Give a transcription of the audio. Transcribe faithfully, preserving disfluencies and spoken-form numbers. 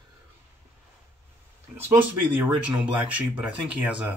It's supposed to be the original Black Sheep, but I think he has a